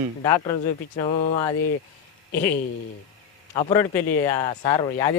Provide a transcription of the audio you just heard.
Doctor చూపించినాము. అది approved పెళ్ళి sir యాది.